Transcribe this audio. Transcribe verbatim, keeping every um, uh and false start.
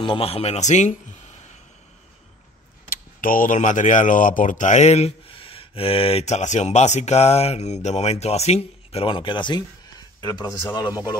Más o menos así. Todo el material lo aporta él. Eh, instalación básica, de momento así, pero bueno, queda así. El procesador lo hemos colocado.